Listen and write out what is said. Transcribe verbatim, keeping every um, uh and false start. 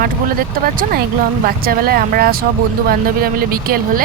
মাঠগুলো দেখতে পাচ্ছ না, এগুলো আমি বাচ্চাবেলায় আমরা সব বন্ধু বান্ধবীরা মিলে বিকেল হলে।